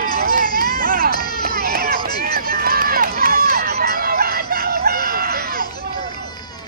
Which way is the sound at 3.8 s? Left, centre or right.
Right.